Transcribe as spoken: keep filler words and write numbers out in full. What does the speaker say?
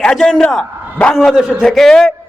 Agenda বাংলাদেশে থেকে।